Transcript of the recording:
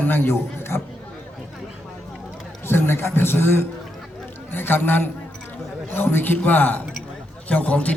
นั่งอยู่นะครับ ซึ่งในการไปซื้อ ในครั้งนั้น เราไม่คิดว่า เจ้าของที่